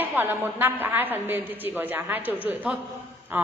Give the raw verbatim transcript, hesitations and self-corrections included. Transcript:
Hoặc là một năm cả hai phần mềm thì chỉ có giá hai triệu rưỡi thôi.